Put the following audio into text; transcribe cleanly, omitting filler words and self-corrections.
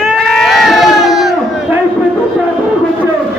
এই প্রত্যাহার করছে।